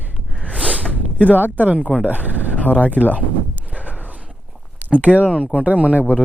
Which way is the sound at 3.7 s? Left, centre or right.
Right.